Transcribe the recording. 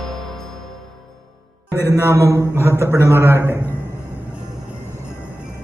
തിരുനാമം മഹത്വപ്പെടുമാറാകട്ടെ.